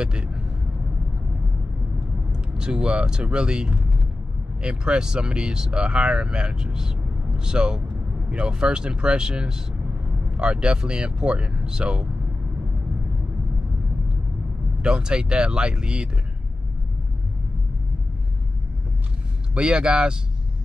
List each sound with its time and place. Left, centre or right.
0.0 s speech: right
2.3 s speech: right
14.8 s speech: right
19.5 s speech: right